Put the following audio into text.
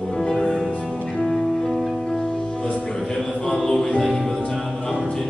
Lord in prayer this morning. Let's pray. Heavenly Father, Lord, we thank you for the time and opportunity.